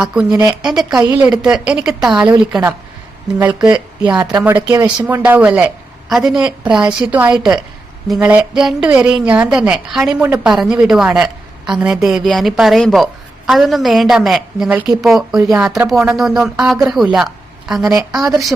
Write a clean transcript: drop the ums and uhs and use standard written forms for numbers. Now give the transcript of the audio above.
ആ കുഞ്ഞിനെ എന്റെ കയ്യിലെടുത്ത് എനിക്ക് താലോലിക്കണം. നിങ്ങൾക്ക് യാത്ര മുടക്കിയ വിഷമമുണ്ടാവുമല്ലേ? അതിന് പ്രായശ്ചിത്തമായിട്ട് നിങ്ങളെ രണ്ടുപേരെയും ഞാൻ തന്നെ ഹണിമൂണ് പറഞ്ഞു വിടുവാണ്. അങ്ങനെ ദേവയാനി പറയുമ്പോ അതൊന്നും വേണ്ടമ്മേ, ഞങ്ങൾക്കിപ്പോ ഒരു യാത്ര പോണെന്നൊന്നും ആഗ്രഹമില്ല. അങ്ങനെ ആദർശ്.